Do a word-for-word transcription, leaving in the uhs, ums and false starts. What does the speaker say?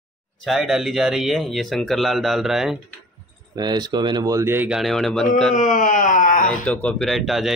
चाय डाली जा रही है, ये शंकर लाल डाल रहा है। मैं इसको मैंने बोल दिया कि गाने वाने बंद कर, नहीं तो कॉपीराइट आ जाए।